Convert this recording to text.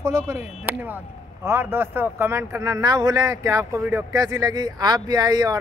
Follow करें। धन्यवाद। और दोस्तों कमेंट करना ना भूलें कि आपको वीडियो कैसी लगी। आप भी आइए और।